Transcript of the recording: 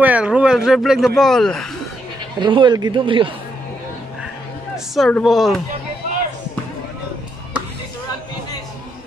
Ruel dribbling the ball. Ruel Gidubrio. Serve the ball.